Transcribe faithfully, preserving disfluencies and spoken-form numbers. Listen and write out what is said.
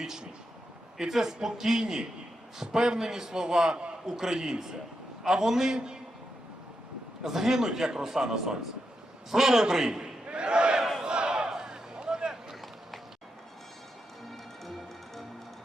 Вічні. І це спокійні, впевнені слова українця. А вони згинуть, як роса на сонці. Слава Україні!